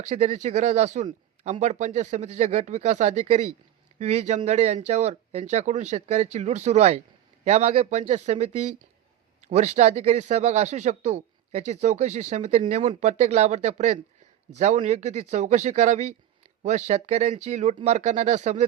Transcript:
लक्ष देण्याची गरज असून अंबड पंचायत समितीचे गट विकास अधिकारी व्ही. जमदडे यांच्याकडून शेतकऱ्याची लूट सुरू आहे. यामागे पंचायत समिती वरिष्ठ अधिकारी सहभाग असू शकतो. याची चौकशी समितीने नेमून प्रत्येक लाभार्थ्यापर्यंत जाऊन योग्य ती चौकशी करावी व शेतकऱ्यांची लूटमार करणाऱ्या संबंधित.